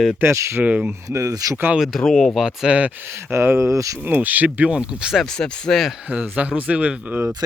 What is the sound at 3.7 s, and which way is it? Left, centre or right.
Speech, right.